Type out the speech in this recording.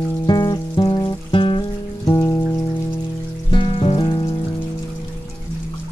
(no speech)